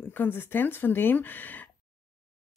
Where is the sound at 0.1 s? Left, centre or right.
Left.